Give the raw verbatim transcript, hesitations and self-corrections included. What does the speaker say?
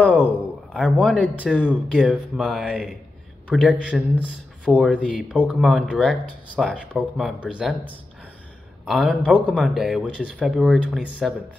Hello, I wanted to give my predictions for the Pokemon Direct slash Pokemon Presents on Pokemon Day, which is February twenty-seventh.